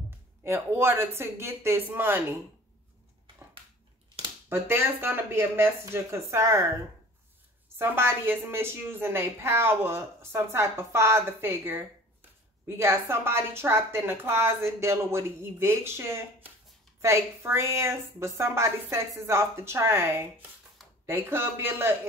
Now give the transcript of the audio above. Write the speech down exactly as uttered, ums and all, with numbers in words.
in order to get this money. But there's gonna be a message of concern. Somebody is misusing their power, some type of father figure. We got somebody trapped in the closet dealing with an eviction, fake friends, but somebody's sex is off the chain. They could be a little